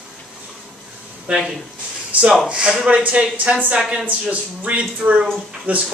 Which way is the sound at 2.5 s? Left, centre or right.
Right.